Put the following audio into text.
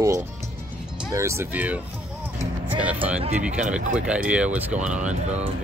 Cool. There's the view. It's kind of fun. Give you kind of a quick idea of what's going on. Boom.